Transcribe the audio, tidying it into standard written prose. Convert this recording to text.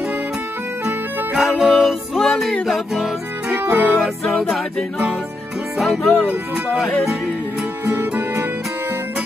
Calou sua linda voz, ficou a saudade em nós, do saudoso Barrerito.